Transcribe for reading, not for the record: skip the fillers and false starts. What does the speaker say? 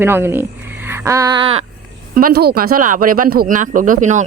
พี่น้องอยู่นี่ บรรทุกอ่ะสลาบ่ได้บรรทุกหนักดอกเด้อพี่น้อง.